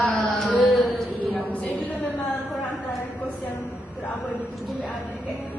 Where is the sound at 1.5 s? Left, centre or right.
Left.